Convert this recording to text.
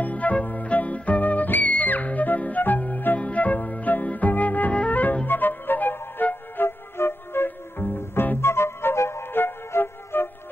(no speech)